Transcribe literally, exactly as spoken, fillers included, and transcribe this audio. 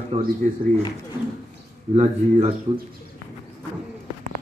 राष्ट्रवादीचे श्री विलासजी राजपूत.